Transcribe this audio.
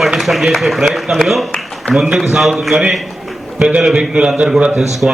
పటిష్టం చేసే ప్రయత్నంలో ముందుకు సాగుతుందని పెద్దల విఘ్నులందరూ కూడా తెలుసుకోవాలి.